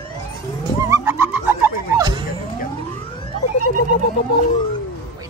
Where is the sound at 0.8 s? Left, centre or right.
Centre.